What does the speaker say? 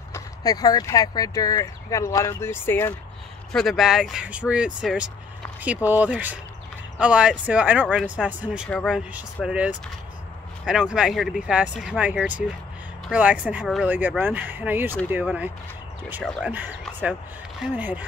Like hard pack red dirt. We got a lot of loose sand for the back. There's roots, there's people, there's a lot. So I don't run as fast on a trail run. It's just what it is. I don't come out here to be fast. I come out here to relax and have a really good run. And I usually do when I do a trail run. So I'm gonna head.